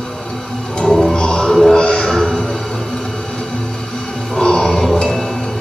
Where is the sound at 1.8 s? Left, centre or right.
Left.